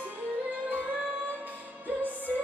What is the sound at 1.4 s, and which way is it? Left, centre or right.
Music, right.